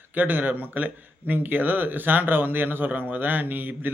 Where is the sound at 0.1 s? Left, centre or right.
Right.